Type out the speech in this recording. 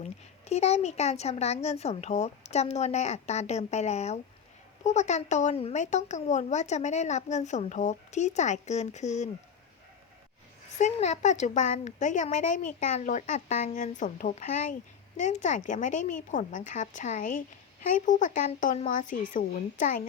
40 ที่ได้มีการชำระเงินสมทบจำนวนในอัตราเดิมไปแล้ว ผู้ประกันตนไม่ต้องกังวลว่าจะไม่ได้รับเงินสมทบที่จ่ายเกินคืน ซึ่งณปัจจุบันก็ยังไม่ได้มีการลดอัตราเงินสมทบให้ เนื่องจากยังไม่ได้มีผลบังคับใช้ ให้ผู้ประกันตนม 40 จ่ายเงิน